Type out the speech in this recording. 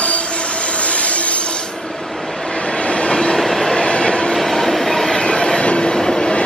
(no speech)